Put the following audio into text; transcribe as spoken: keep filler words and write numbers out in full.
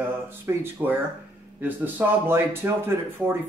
uh, SpeedSquare is the saw blade tilted at forty.